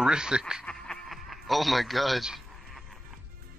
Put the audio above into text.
Horrific. Oh my god.